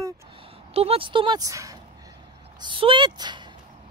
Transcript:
Too much, too much. Sweet.